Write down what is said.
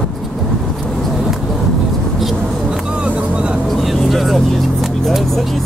Готово, господа? Нет. Садись.